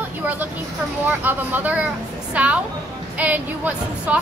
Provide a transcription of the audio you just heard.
You are looking for more of a mother sow and you want some soft.